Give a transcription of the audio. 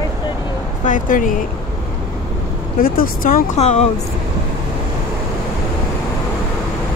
5:38. Look at those storm clouds.